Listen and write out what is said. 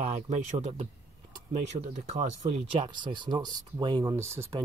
Bag. Make sure that the car is fully jacked so it's not weighing on the suspension.